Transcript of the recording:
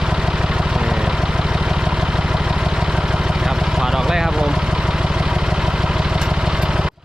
นี่ ครับถอดออกเลยครับผม